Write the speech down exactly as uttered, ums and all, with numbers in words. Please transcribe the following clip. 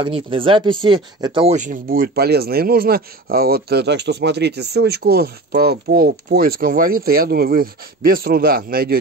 Магнитной записи. Это очень будет полезно и нужно. Вот, так что смотрите ссылочку по, по поискам в Авито. Я думаю, вы без труда найдете.